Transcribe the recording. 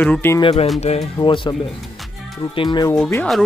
Routine में पहनते हैं वो सब है, रूटीन में वो भी और।